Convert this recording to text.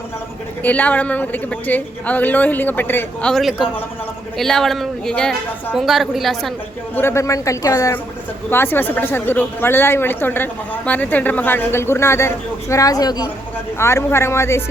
எல்லா வளமும் கிடைக்கப்பெற்று அவர்கள் நோய்கள் நீங்க பெற்று அவர்களுக்கும் எல்லா வளமும் கிடைக்க ஓங்காரக்குடிலாசான் முருகப்பெருமான் கல்கி அவதாரம் வாசி வசப்பட்ட சத்குரு வள்ளலாரின் வழித்தோன்றல் மரணத்தோன்ற மகான் எங்கள் குருநாதர் சிவராஜயோகி ஆறுமுக அரங்கமகாதேசி.